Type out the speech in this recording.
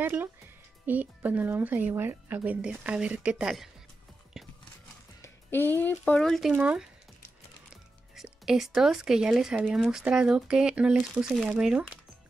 Y pues nos lo vamos a llevar a vender, a ver qué tal. Y por último, estos que ya les había mostrado que no les puse llavero.